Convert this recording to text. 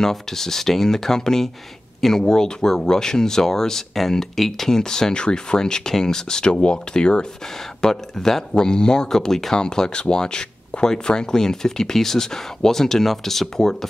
Enough to sustain the company in a world where Russian czars and 18th century French kings still walked the earth. But that remarkably complex watch, quite frankly, in 50 pieces, wasn't enough to support the